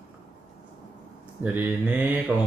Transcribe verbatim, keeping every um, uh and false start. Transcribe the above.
Jadi ini kalau